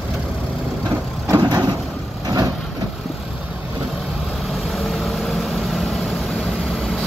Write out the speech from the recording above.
(no speech)